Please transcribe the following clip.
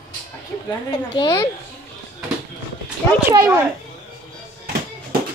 I keep landing Again? Let me try one.